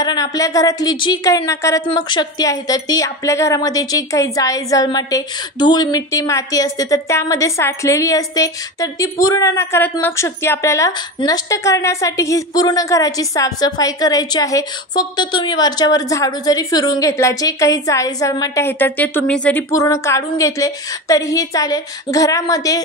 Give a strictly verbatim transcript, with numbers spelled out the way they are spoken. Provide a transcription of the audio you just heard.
कारण आपल्या घरातली जी काही नकारात्मक शक्ती आहे तर ती आपल्या घरामध्ये जी काही जाळे जळमाटे, धूळ, मिट्टी, माती असते तर त्यामध्ये साठलेली असते. तर ती पूर्ण नकारात्मक शक्ती आपल्याला नष्ट करण्यासाठी ही पूर्ण घराची साफसफाई करायची आहे. फक्त तुम्ही वरच्यावर झाडू जरी फिरून घेतला, जे काही जाळे जळमाटे आहे तर ते तुम्ही जरी पूर्ण काढून घेतले तरीही चालेल. घरामध्ये.